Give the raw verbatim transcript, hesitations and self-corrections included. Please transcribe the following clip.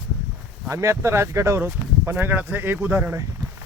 आम्ही आत्ता राजगडावर आहोत, पन्हाळगडाचं हे एक उदाहरण आहे.